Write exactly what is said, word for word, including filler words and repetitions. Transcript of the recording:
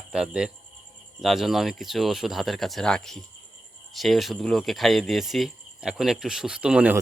ডাক্তারদের, যার জন্য আমি কিছু ওষুধ হাতের কাছে রাখি। সেই ওষুধগুলো ওকে খাইয়ে দিয়েছি, এখন একটু সুস্থ মনে হচ্ছে।